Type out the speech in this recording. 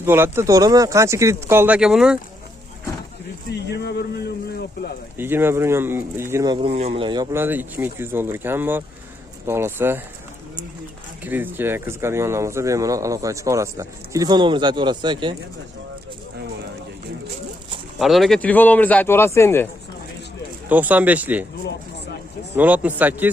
Bo'ladi, to'g'rimi? Qancha kredit qoldi, aka, buni? Krediti 21 million bilan yopiladi. 21 million, 21 million bilan yopiladi. 2200 dollar kam bor. Xudo xohlasa, kreditga qiziqadiganlar bo'lsa, bemalol aloqaga chiqa olasizlar. Telefon nomeringizni aytib yuborasiz, aka. Mardon aka, telefon nomeringizni aytib yuborasiz endi. 95lik 068.